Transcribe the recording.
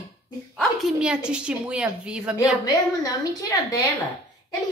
Ó que minha testemunha viva. Eu mesmo não, mentira dela. Ele